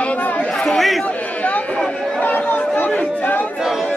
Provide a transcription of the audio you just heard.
It's too easy.